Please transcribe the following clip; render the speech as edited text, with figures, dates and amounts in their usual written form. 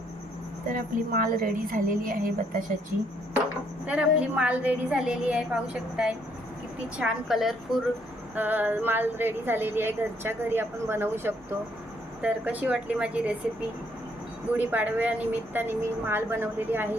तर आपली माल रेडी झालेली आहे बताशाची. तर आपली माल रेडी झालेली आहे, पाहू शकताय किती छान कलरफुल माल रेडी झालेली आहे. घरच्या घरी आपण बनवू शकतो. तर कशी वाटली माझी रेसिपी? गुढीपाडव्या निमित्ताने मी माल बनवलेली आहे.